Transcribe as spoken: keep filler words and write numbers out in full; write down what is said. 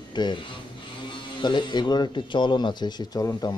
twelve. তাহলে এগুলোর একটি চলন আছে, সেই চলনটা।